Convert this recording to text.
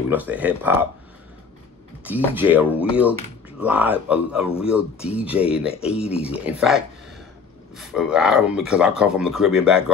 We lost a hip hop DJ, a real live, a real DJ in the 80s. In fact, I remember because I come from the Caribbean background.